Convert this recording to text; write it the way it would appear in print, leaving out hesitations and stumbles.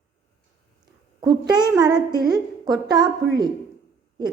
குட்டை மரத்தில் கொட்டாப்புள்ளி.